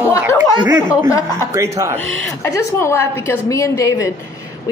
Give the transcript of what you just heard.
Why do I want to laugh? Great talk. I just want to laugh because me and David, we